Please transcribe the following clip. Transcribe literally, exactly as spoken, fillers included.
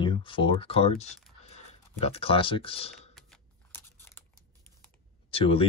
Four cards. We got the classics, two elite.